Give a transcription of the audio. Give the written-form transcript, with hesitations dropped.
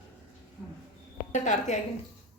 ಆರತಿ ಆಗಿ.